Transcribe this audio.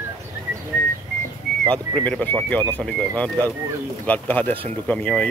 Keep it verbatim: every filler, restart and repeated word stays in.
Gado primeiro, pessoal, aqui, ó, nosso amigo Evandro, gado, o gado que tava descendo do caminhão aí.